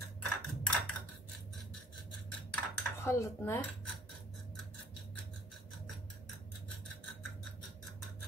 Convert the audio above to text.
خلطناه.